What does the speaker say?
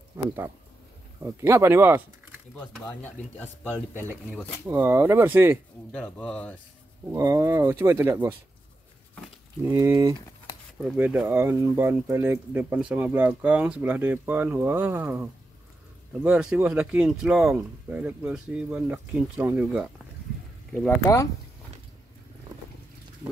Mantap. Oke, ngapa nih bos? Ini bos, banyak bintik aspal di pelek ini bos. Wow, udah bersih? Udah lah bos. Wow, coba kita lihat bos. Ini perbedaan ban pelek depan sama belakang, sebelah depan. Wow, udah bersih bos, udah kinclong. Pelek bersih, ban udah kinclong juga. Ke belakang.